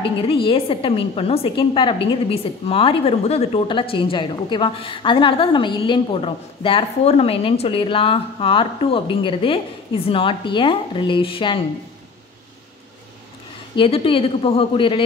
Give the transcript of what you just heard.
அப்படிங்கிறது ஏ செட்டை மீன் பண்ணும், செகண்ட் பேர் அப்படிங்கிறது பி செட். மாறி வரும்போது அது டோட்டலாக சேஞ்ச் ஆகிடும். ஓகேவா? அதனால தான் அது நம்ம இல்லைன்னு போடுறோம். தேர்ஃபோர் நம்ம என்னன்னு சொல்லிடலாம், R2 அப்படிங்கிறது is not a relation. எது டு எதுக்கு போகக்கூடிய?